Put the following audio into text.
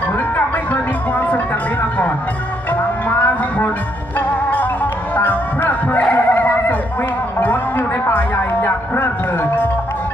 เหมือนกับไม่เคยมีความสุขอย่างนี้มาก่อนทั้งม้าทั้งคน ต่างเพลิดเพลินอยู่กับความสุขวิ่งวนอยู่ในป่าใหญ่อย่างเพลิดเพลิน